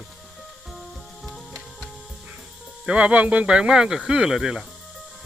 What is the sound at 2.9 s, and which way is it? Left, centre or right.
Speech, centre.